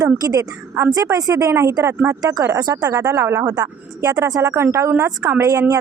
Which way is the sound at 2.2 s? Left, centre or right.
Right.